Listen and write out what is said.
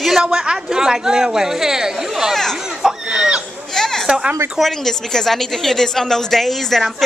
You know what? I do like Lil Wayne. Hair. You are beautiful, girl. Yeah. So I'm recording this because I need to hear this on those days that I'm